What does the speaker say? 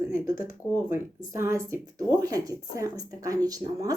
Додатковий засіб в догляді — це ось така нічна маска.